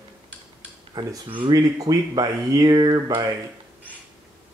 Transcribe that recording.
And it's really quick by year, by.